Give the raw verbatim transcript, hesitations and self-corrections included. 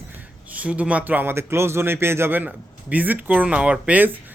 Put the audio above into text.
শুধুমাত্র আমাদের ক্লোজ জোনেই পেয়ে যাবেন। ভিজিট করুন our page.